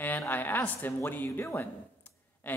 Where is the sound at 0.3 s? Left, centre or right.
Left.